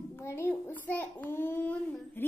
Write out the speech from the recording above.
बड़ी उसे ऊन।